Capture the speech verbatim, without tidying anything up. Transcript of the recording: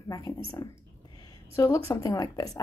mechanism. So it looks something like this.